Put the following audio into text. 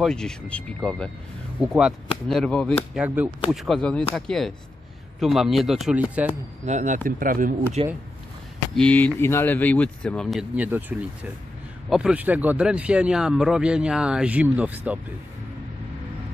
Gwoździe śródszpikowe. Układ nerwowy jak był uszkodzony, tak jest. Tu mam niedoczulicę na tym prawym udzie i na lewej łydce mam niedoczulicę. Oprócz tego drętwienia, mrowienia, zimno w stopy.